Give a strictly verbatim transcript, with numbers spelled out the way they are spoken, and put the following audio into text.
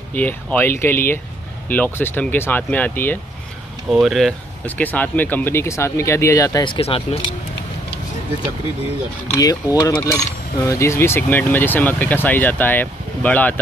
ये ऑयल के लिए लॉक सिस्टम के साथ में आती है। और उसके साथ में कंपनी के साथ में क्या दिया जाता है इसके साथ में? ये चक्री दी जाती है। ये और मतलब जिस भी सेगमेंट में जैसे मक्के का साइज़ आता है, बड़ा आता।